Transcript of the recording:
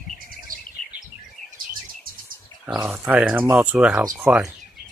啊，太阳要冒出来，好快。